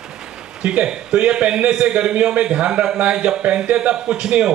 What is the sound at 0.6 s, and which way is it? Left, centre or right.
A man's voice, centre.